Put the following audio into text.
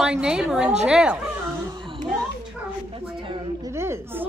My neighbor in jail. Long-term planning. It is.